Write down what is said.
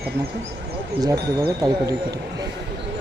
ಕರ್ನಾಟಕ, ಬಿಜಾಪುರ ವಿಭಾಗ, ತಾಳಿಕೋಟೆ ಕಟ್ಟೆ.